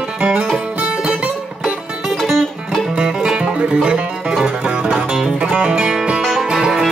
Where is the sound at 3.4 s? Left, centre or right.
Right.